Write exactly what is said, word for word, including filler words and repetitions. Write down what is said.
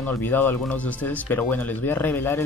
Olvidado algunos de ustedes, pero bueno, les voy a revelar.